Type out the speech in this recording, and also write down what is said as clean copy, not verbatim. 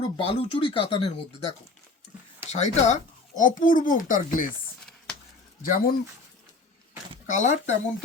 পুরো বালুচুরি কাতানের মধ্যে। দেখো শাড়িটা অপূর্ব, তার গ্লেজ যেমন কালার তেমন।